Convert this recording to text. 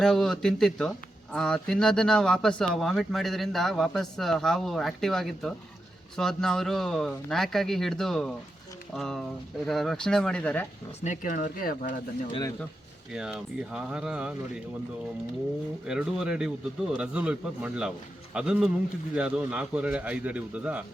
ಹಾವು ತಿಂತಿತ್ತು. ತಿನ್ನೋದನ್ನ ವಾಪಸ್ ವಾಮಿಟ್ ಮಾಡಿದ್ರಿಂದ ವಾಪಸ್ ಹಾವು ಆಕ್ಟಿವ್ ಆಗಿತ್ತು. ಸೊ ಅದನ್ನ ಅವರು ನಾಯಕಾಗಿ ಹಿಡಿದು ರಕ್ಷಣೆ ಮಾಡಿದ್ದಾರೆ. ಸ್ನೇಕ್ ಕಿರಣ್ ಅವ್ರಿಗೆ ಬಹಳ ಧನ್ಯವಾದ. ಏನಾಯ್ತು? ಈ ಆಹಾರ ನೋಡಿ, ಒಂದು 2.5 ಅಡಿ ಉದ್ದದ್ದು ರಸಲ್ ವೈಪರ್ ಮಂಡ್ಲಾವು. ಅದನ್ನು ನುಂಗ್ತಿದ್ದಿದ್ದು ಯಾವುದು? 4.5 5 ಅಡಿ ಉದ್ದದ.